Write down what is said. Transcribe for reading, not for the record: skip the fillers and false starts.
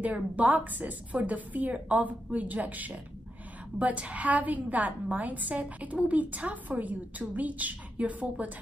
Their boxes for the fear of rejection. But having that mindset, it will be tough for you to reach your full potential.